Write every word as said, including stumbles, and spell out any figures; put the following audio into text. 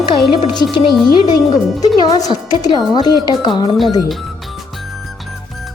കയ്യിൽ പിടിച്ചിരിക്കുന്ന ഈ ഡ്രിങ്കും ഇത് ഞാൻ സത്യത്തിൽ ആദ്യമായിട്ടാണ് കാണുന്നത്.